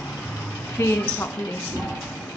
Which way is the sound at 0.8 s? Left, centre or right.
Left.